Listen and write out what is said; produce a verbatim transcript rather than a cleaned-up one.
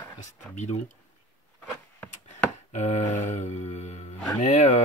Ça, c'était bidon. Euh, mais... Euh,